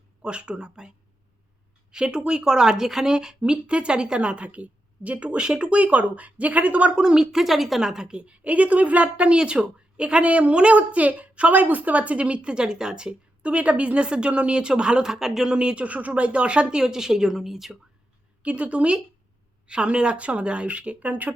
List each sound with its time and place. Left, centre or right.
0.2 s speech: right
1.9 s a woman's voice: right
6.9 s speech: centre
7.4 s speech: centre
7.8 s speech: centre
8.2 s a woman's voice: right
13.4 s speech: right; by 15.5 s centre
15.5 s speech: right; by 17.7 s centre
18.4 s a woman's voice: right